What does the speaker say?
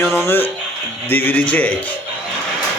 Onu devirecek.